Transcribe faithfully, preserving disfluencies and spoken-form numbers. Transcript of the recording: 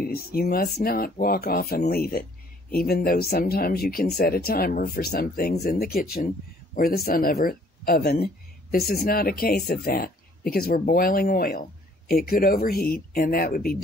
You must not walk off and leave it, even though sometimes you can set a timer for some things in the kitchen or the sun oven. This is not a case of that because we're boiling oil. It could overheat and that would be